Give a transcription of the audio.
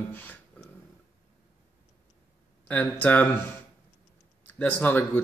And that's not a good